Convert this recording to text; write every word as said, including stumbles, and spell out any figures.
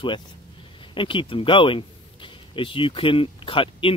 With and keep them going is you can cut into.